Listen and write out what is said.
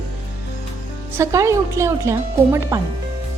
सकाळी उठल्या उठल्या कोमट पाणी.